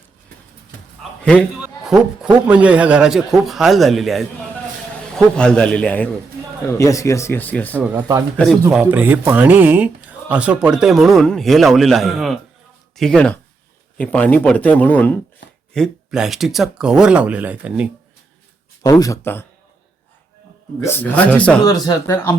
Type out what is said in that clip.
हे खूप खूप म्हणजे ह्या घराचे खूप हाल झालेले आहेत, खूप हाल झालेले आहेत. Yes. हे बघ, आता आम्ही अरे बापरे, हे पाणी असं पडतंय म्हणून हे लावलेलं आहे. ठीक आहे ना, हे पाणी पडतंय म्हणून हे प्लॅस्टिकचा कव्हर लावलेला आहे त्यांनी, पाहू शकता. घराची दुर्दशा तर.